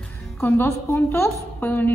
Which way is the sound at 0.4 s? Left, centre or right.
Left.